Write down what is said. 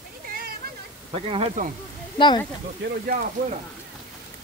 Saquen a Gerson. Dame. Lo quiero ya afuera.